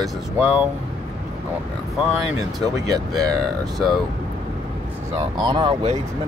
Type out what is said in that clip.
As well. Don't know what we're gonna find until we get there. So this is on our way to